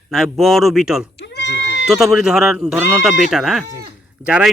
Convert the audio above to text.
না বড় বিটল। জি জি। তোতাপুরি ধরানোটা বেটার। হ্যাঁ, জি জি। যারাই।